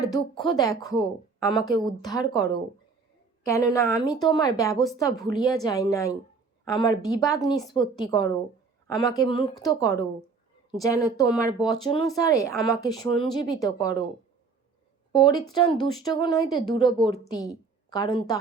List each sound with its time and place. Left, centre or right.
0.0 s speech: centre
3.4 s a woman's voice: centre
15.2 s speech: centre